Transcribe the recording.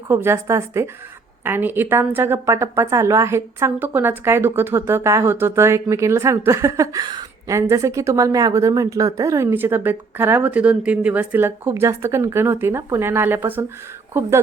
खूप जास्त असते. आणि इथं आमच्या गप्पा टप्पा चालू आहेत. सांगतो कोणाचं काय दुखत होतं, काय होत होतं, एकमेकींना सांगतो. आणि जसं की तुम्हाला मी अगोदर म्हटलं होतं, रोहिणीची तब्येत खराब होती 2-3 दिवस, तिला खूप जास्त कणकण होती ना. पुण्यात आल्यापासून खूप.